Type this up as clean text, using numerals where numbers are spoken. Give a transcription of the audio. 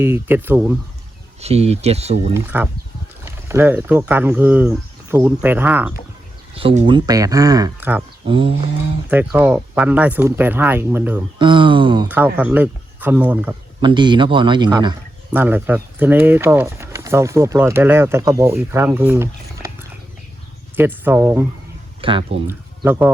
470 470 ครับ และตัวกันคือ 085 085 ครับ อ๋อ แต่ก็ปันได้ 085 อีกเหมือนเดิม เออ เข้ากันเลขคำนวณครับ มันดีเนาะพ่อเนาะอย่างนี้นะ นั่นแหละครับ ทีนี้ก็สองตัวปล่อยไปแล้ว แต่ก็บอกอีกครั้งคือ 72 ครับผม แล้วก็